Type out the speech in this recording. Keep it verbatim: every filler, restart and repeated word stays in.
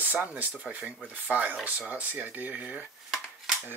Sand this stuff, I think, with a file, so that's the idea here.